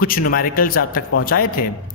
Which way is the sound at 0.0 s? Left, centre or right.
Left.